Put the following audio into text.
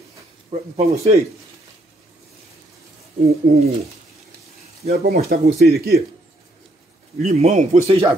Para vocês, para mostrar para vocês aqui, limão, vocês já